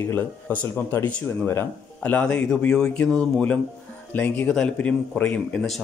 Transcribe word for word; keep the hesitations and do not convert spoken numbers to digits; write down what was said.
സ്വല്പം തടിച്ചു എന്ന് വരാം. അല്ലാതെ ഇത് ഉപയോഗിക്കുന്നത് മൂലം ലൈംഗിക താല്പര്യം കുറയും എന്ന്.